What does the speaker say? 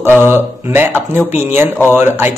मैं अपने ओपिनियन और आई।